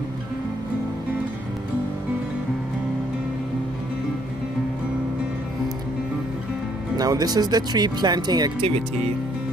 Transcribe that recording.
Now this is the tree planting activity.